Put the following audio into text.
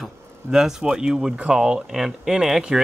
That's what you would call an inaccurate.